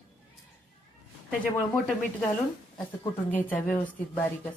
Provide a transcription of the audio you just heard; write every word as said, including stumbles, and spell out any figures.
त्याच्यामुळे मोठं मीठ घालून असं कुटून घ्यायचं व्यवस्थित बारीक असं.